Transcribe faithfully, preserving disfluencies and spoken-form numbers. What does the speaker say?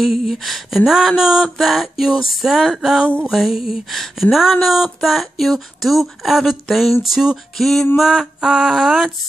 And I know that you'll sail away. And I know that you do everything to keep my heart.